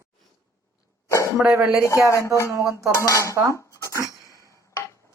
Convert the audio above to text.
നമ്മുടെ വെള്ളരിക്ക വെന്തോന്ന് നമുക്ക് തുറന്ന് നോക്കാം.